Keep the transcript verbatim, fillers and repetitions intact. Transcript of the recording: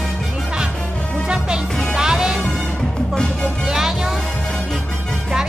Mija, muchas felicidades por tu cumpleaños y.